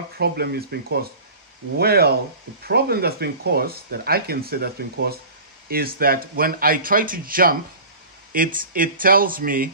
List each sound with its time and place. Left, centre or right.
0.2 s speech: right